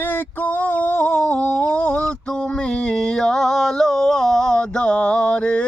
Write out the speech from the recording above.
কুল, তুমি আলো আধারে।